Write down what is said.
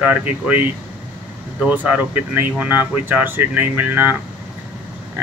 प्रकार की कोई दोष आरोपित नहीं होना, कोई चार्जशीट नहीं मिलना।